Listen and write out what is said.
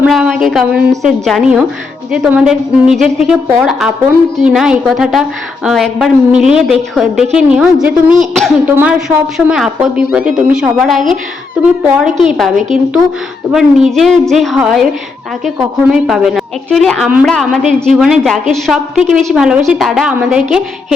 তোমরা আমাকে কমেন্টসে জানিও যে তোমাদের নিজের থেকে পর আপন কি না, এই কথাটা একবার মিলিয়ে দেখে নিও যে তুমি তোমার সব সময় আপদ বিপদে তুমি সবার আগে তুমি পরকেই পাবে, কিন্তু তোমার নিজের যে হয় তাকে কখনোই পাবে না। অ্যাকচুয়ালি আমরা আমাদের জীবনে যাকে সব থেকে বেশি ভালোবাসি তারা আমাদেরকে।